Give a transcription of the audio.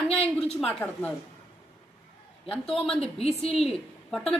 అన్యాయం గురించి మాట్లాడుతున్నారు. ఎంతోమంది బీసీల్ని పొట్టన.